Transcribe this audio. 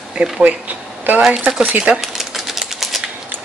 He puesto todas estas cositas.